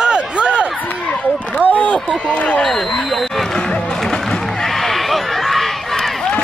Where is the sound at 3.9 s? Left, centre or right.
Centre.